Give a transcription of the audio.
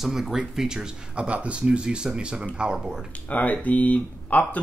Some of the great features about this new Z77 Powerboard. All right, the Optimal.